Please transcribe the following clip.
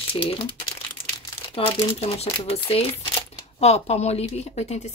Cheiro. Tô abrindo pra mostrar pra vocês. Ó, Palmolive,